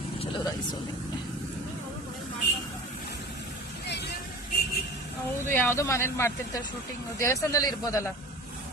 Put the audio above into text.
ಚಲೋ ಸ್ವಾಮಿ. ಹೌದು, ಯಾವ್ದೋ ಮನೇಲಿ ಮಾಡ್ತಿರ್ತಾರೆ ಶೂಟಿಂಗ್, ದೇವಸ್ಥಾನದಲ್ಲಿ ಇರ್ಬೋದಲ್ಲ.